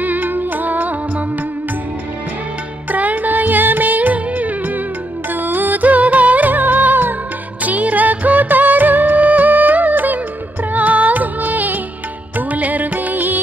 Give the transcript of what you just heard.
യാമം പ്രണയമെഴും ദൂതുവരാൻ ചിറകു തരൂവിൻ പ്രാവേ പുലർവെയിലിൻ.